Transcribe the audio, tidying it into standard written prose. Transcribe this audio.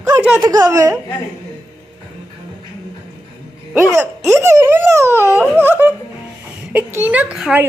কাঁচাতে খাবে। এ খেয়ে নিল। এ কি না খাই।